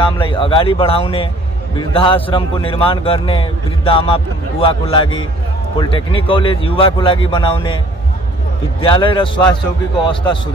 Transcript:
कामलाई अगाडि बढाउने, वृद्धाश्रमको निर्माण गर्ने, वृद्ध आमा बुवाको लागि पोलिटेक्निक कलेज युवाको लागि बनाउने, विद्यालय र स्वास्थ्य चौकीको अवस्था।